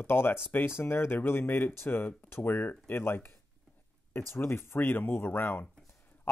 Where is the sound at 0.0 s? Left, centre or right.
Left.